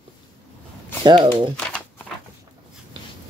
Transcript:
Uh-oh.